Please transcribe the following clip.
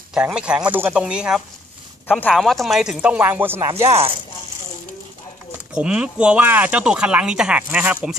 แข็งไม่แข็งมาดูกันตรงนี้ครับ คำถามว่าทำไมถึงต้องวางบนสนามหญ้า ผมกลัวว่าเจ้าตัวคันลังนี้จะหักนะครับผม